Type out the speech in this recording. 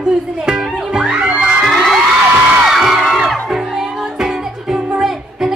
Losing it. When your money landlord tell you that you do for rent. And the